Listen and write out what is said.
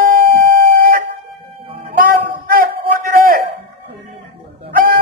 Mantep.